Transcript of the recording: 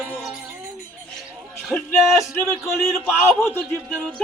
সন্ন্যাস নেবে কলির পাপ হতো জীবদের।